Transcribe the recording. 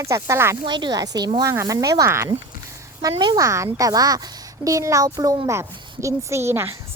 จากตลาดห้วยเดื่อสีม่วงอ่ะมันไม่หวาน มันไม่หวานแต่ว่าดินเราปรุงแบบอินทรีย์น่ะ